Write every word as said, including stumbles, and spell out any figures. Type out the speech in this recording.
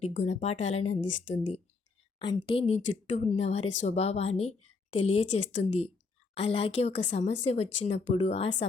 గుణపాఠాలను అందిస్తుంది. అంటే నీ చుట్టూ ఉన్నవారి స్వభావాన్ని తెలియచేస్తుంది. అలాగే ఒక సమస్య వచ్చినప్పుడు ఆ.